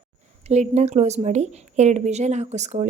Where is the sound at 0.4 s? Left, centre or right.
Right.